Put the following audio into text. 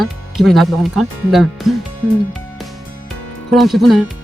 기분이 나아진다고 하니까. 근데 그런 기분에.